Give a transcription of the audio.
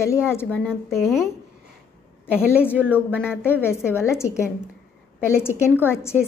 चलिए आज बनाते हैं पहले जो लोग बनाते हैं वैसे वाला चिकन। पहले चिकन को अच्छे